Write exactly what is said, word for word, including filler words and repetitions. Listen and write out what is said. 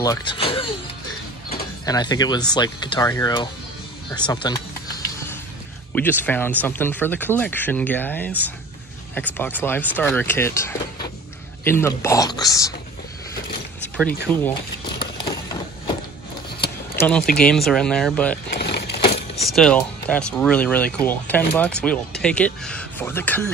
Looked. And I think it was like Guitar Hero or something. We just found something for the collection, guys. Xbox Live Starter Kit. In the box. It's pretty cool. Don't know if the games are in there, but still, that's really, really cool. ten bucks, we will take it for the collection.